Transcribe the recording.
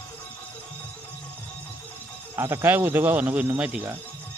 आता काय होतं भावानं बहिणीनं माहिती का?